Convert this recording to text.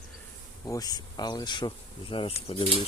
Ось, але що, зараз подивлюсь.